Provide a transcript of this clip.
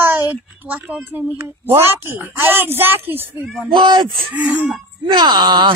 Black dog's name we had? What? Zachy. I ate Zachy's food one time. What? Nah.